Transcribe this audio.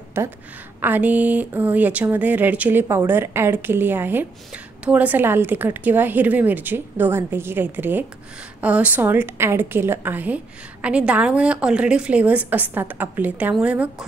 शकतात. आणि याच्यामध्ये red chilli powder add केली आहे, थोडंसं लाल तिखट किंवा हिरवी मिरची दोघांपैकी काहीतरी एक, सॉल्ट ॲड केलं आहे. आणि डाळमध्ये ऑलरेडी फ्लेवर्स असतात आपले, त्यामुळे मग.